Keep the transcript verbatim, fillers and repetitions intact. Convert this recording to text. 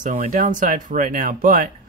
The only downside for right now, but